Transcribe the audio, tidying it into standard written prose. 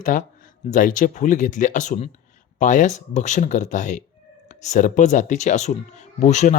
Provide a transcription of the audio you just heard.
जाईचे फूल घेतले असून पायास भक्षण करत आहे. सर्प जातीचे असून भूषण.